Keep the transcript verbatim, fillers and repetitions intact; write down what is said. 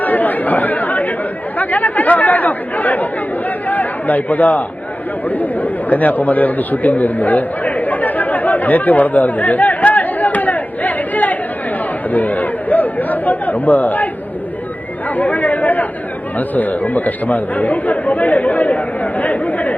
நான் இப்போதான் கன்னியாகுமரியில் வந்து ஷூட்டிங்ல இருந்தது. நேற்று வரதா இருந்தது. அது ரொம்ப மனசு ரொம்ப கஷ்டமா இருந்தது.